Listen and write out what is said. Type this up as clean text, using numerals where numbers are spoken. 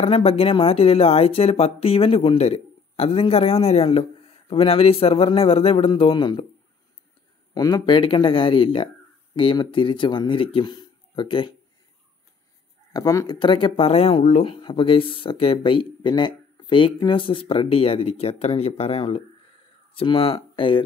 ബഗ്ഗിനെ മാറ്റില്ലല്ലോ, ആഴ്ചയിൽ 10 ഈവൻറ്റ് കൊണ്ടുവരും. അത് നിങ്ങൾക്ക് അറിയാവുന്ന കാര്യമാണല്ലോ. അപ്പോൾ പിന്നെ അവർ ഈ സെർവറിനെ വെറുതെ വിടുന്നു തോന്നുന്നുണ്ട്. ഒന്നും പേടിക്കേണ്ട കാര്യമില്ല, ഗെയിം തിരിച്ച് വന്നിരിക്കും. ഓക്കെ, അപ്പം ഇത്രയൊക്കെ പറയാനുള്ളൂ. അപ്പോൾ guys okay bye. പിന്നെ fake news spread ചെയ്യാതിരിക്കുക, അത്ര എനിക്ക് പറയാനുള്ളൂ. ചുമ്മാ.